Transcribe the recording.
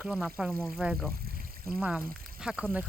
Klona palmowego mam Hakone.